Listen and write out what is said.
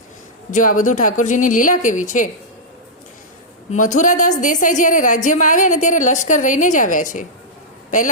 જો આ બધું ઠાકોરજીની લીલા કેવી છે. મથુરાદાસ દેસાઈ જ્યારે રાજ્યમાં આવ્યા ને ત્યારે લશ્કર રહીને જ આવ્યા છે. પહેલાં.